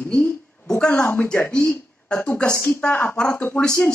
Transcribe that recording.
Ini bukanlah menjadi tugas kita aparat kepolisian.